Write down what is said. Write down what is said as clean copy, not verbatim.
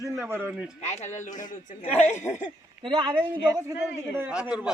नाही बरोबर नीट. काय चाललं लोड उचल. तरी अरे मी दोघंच घेतो तिकडे.